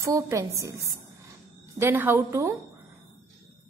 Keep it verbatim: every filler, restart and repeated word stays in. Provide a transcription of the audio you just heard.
Four pencils. Then how to